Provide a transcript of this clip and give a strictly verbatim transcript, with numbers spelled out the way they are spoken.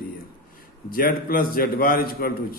Real. Z plus z bar is equal to.